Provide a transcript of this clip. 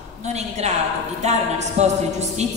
Non è in grado di dare una risposta di giustizia.